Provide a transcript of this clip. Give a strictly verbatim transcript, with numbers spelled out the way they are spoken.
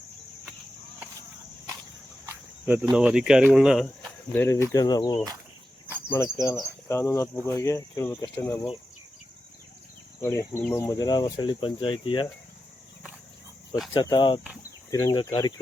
ಇವತ್ತು ನಾವು ಅಧಿಕಾರಿಗಳನ್ನ ಬೇರೆ ರೀತಿಯಲ್ಲಿ ನಾವು ಮಾಡೋಕ್ಕಾಗಲ್ಲ, ಕಾನೂನಾತ್ಮಕವಾಗಿ ಕೇಳಬೇಕಷ್ಟೇ ನಾವು. ನೋಡಿ, ನಿಮ್ಮ ಮಜರಾ ಹೊಸಳ್ಳಿ ಪಂಚಾಯಿತಿಯ ಸ್ವಚ್ಛತಾ ತಿರಂಗ ಕಾರ್ಯಕ್ರಮ.